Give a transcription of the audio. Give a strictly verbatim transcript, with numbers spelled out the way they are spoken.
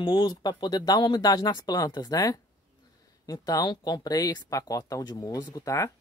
Musgo para poder dar uma umidade nas plantas, né? Então, comprei esse pacotão de musgo, tá?